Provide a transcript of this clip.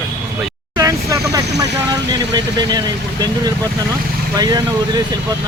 Friends, welcome back to my channel. నేను ఇప్పుడు బెంగళూరు వెళ్ళిపోతున్నాను. వైజాగ్ వదిలేసి వెళ్ళిపోతున్నాను.